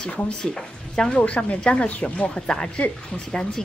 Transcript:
冲洗，将肉上面沾的血沫和杂质冲洗干净。